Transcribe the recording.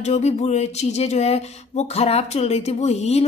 जो भी चीज़ें जो है वो ख़राब चल रही थी वो हील।